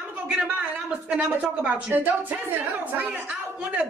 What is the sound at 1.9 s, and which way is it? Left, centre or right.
A man's voice, right.